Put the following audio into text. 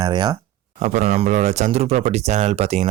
நிறையா. அப்புறம் நம்மளோட சந்துரு ப்ராப்பர்ட்டி சேனல் பார்த்தீங்கன்னா.